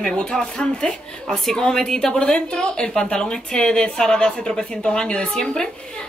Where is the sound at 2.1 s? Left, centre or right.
Left.